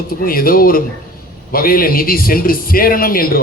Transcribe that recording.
ஏதோ ஒரு வகையில் நிதி சென்று சேரணும் என்று.